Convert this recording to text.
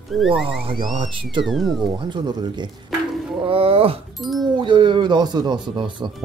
우와, 야, 진짜 너무 무거워. 한 손으로 들기. 와, 오, 야, 야, 야, 나왔어, 나왔어, 나왔어.